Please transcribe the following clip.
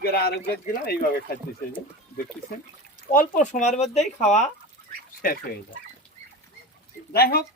করে আরেক ব্যাগ দিলাম, এইভাবে খাইতেছে, দেখতেছেন অল্প সময়ের মধ্যেই খাওয়া শেষ হয়ে যায়। যাই হোক।